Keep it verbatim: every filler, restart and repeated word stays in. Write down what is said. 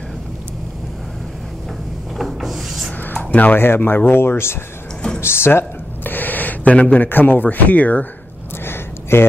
Now I have my rollers set. Then I'm going to come over here and